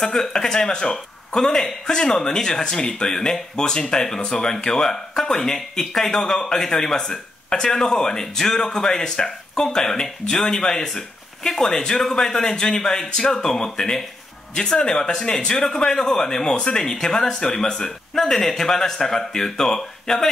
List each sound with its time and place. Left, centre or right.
0.0 s speech: centre
11.7 s speech: left